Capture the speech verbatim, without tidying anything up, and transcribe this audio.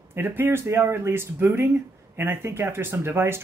It appears they are at least booting, and I think after some device